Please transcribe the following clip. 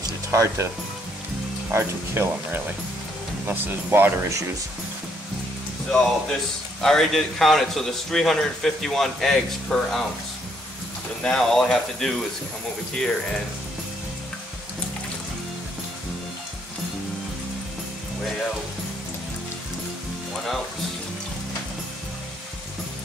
It's hard to kill them, really, unless there's water issues. So this, I already did count it, so there's 351 eggs per ounce. So now all I have to do is come over here and weigh out 1 ounce.